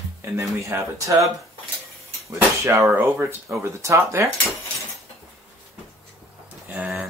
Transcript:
And then we have a tub with a shower over the top there. And